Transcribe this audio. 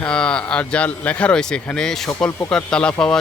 আর যা লেখা রয়েছে এখানে, সকল প্রকার তালা পাওয়া।